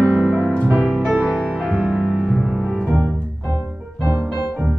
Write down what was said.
(no speech)